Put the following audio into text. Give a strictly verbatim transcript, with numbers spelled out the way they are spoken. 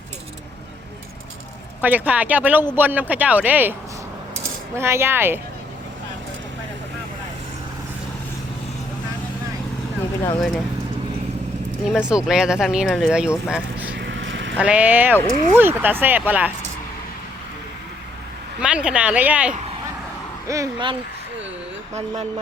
ขอยอยากพาเจ้าไปลงอุบลนำข้าเจ้าเด้ เมื่อหายาย นี่พี่น้องเอ้ยเนี่ย นี่มันสุกแล้วแต่ทางนี้น่ะเหลืออยู่มา มาแล้วอุ้ยปลาตาแซ่บปะล่ะ มันขนาดเลยยาย อืมมัน มันมัน